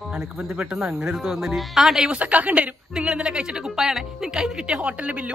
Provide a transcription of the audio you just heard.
അനക്ക് എന്താ പെട്ടെന്ന് അങ്ങനെ ഒരു തോന്നല്? ആ ഡൈവോഴ്സ് ഒക്കെ ആക്കേണ്ടി വരും. നിങ്ങൾ ഇന്നലെ കഴിച്ചിട്ട് കുപ്പായാണ് നിങ്ങൾക്ക് കയ്യിൽ കിട്ടിയ ഹോട്ടലിലെ ബില്ല്.